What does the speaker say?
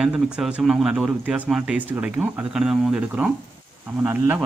சேர்ந்து மிக்ஸ் ஆகிச்சோம்னா நமக்கு நல்ல ஒரு வித்தியாசமான டேஸ்ட் கிடைக்கும். அதுக்காண்டி நம்ம வந்து எடுக்கிறோம். நம்ம நல்லா.